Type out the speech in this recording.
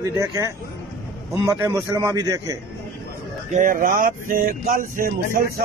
भी देखें, उम्मत मुस्लिमा भी देखे कि रात से कल से मुसलसल।